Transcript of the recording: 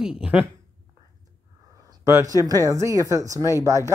But a chimpanzee, if it's made by